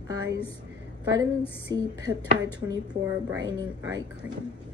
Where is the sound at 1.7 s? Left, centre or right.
Centre.